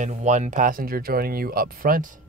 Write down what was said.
And one passenger joining you up front.